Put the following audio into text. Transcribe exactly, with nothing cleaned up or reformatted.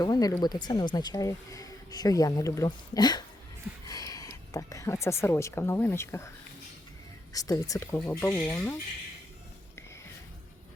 Ви не любите, це не означає, що я не люблю. Так, оця сорочка в новиночках. сто відсотків бавовна.